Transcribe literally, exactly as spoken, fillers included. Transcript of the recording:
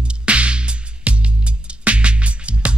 (no speech)